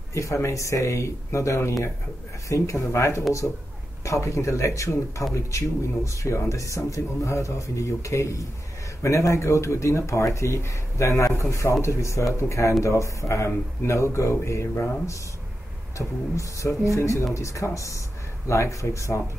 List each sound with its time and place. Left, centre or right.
0.1 s speech: left